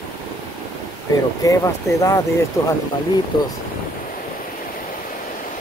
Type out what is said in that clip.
Pero qué vastedad de estos animalitos.